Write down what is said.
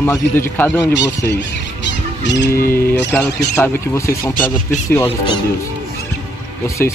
A vida de cada um de vocês. E eu quero que saiba que vocês são pedras preciosas para Deus. Vocês